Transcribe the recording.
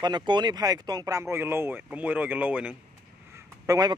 ប៉ុន្តែគោនេះប្រហែលខ្ទង់500គីឡូ600គីឡូឯហ្នឹងព្រឹកមិញ។